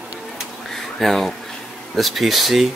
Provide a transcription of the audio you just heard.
Now, this PC